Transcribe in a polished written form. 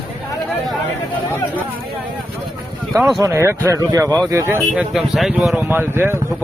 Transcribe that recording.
361 રૂપિયા ભાવ થયો છે. એકદમ સાઈઝ વાળો માલ છે. સુપર.